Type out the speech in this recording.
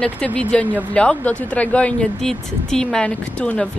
Në këtë video një vlog, do t'ju tregoj një ditë timen këtu në.